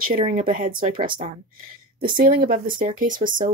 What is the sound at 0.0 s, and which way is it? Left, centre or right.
Speech, right.